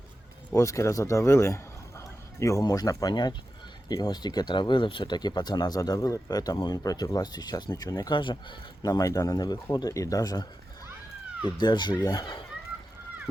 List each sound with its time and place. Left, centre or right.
0.5 s a man's voice: left
8.1 s speech: left
8.8 s a man's voice: left
11.4 s speech: left